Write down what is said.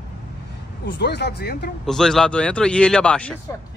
Os dois lados entram. Os dois lados entram e ele abaixa. Isso aqui.